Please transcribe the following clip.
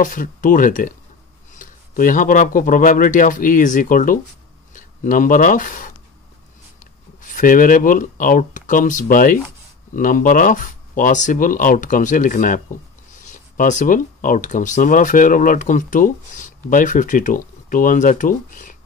Of 2 रहते। तो यहाँ पर आपको probability of E is equal to number of favourable outcomes by number of possible outcomes, ये लिखना है आपको। Possible outcomes, number of favourable outcomes 2 by 52, 2 1 2।